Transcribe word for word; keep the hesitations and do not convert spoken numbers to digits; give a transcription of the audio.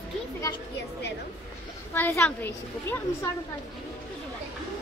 Сега ще ги разгледам. Ма не знам дали ще купя, но слагам тази. Добре.